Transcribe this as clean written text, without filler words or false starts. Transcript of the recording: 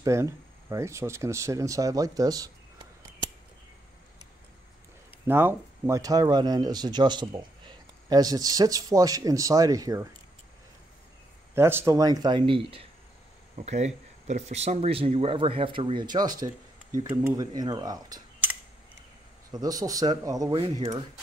Spin, right? So it's going to sit inside like this. Now my tie rod end is adjustable. As it sits flush inside of here, that's the length I need, okay? But if for some reason you ever have to readjust it, you can move it in or out. So this will set all the way in here.